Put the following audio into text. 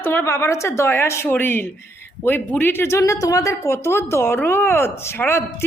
তোমার বাবার হচ্ছে দয়া শরীর, ওই বুড়িটির জন্য তোমাদের কত দরদ, সারা।